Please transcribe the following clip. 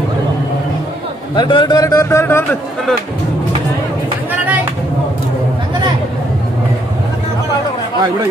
വരട്ടെ വരട്ടെ വരട്ടെ വരട്ടെ വരട്ടെ വരട്ടെ. ഇവിടെ.